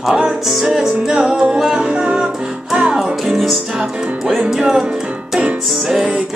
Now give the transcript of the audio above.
Heart says no, how can you stop when your feet say go?